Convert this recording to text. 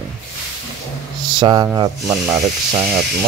Sangat menarik, sangat.